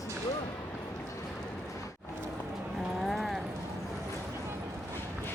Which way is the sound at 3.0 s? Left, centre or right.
Centre.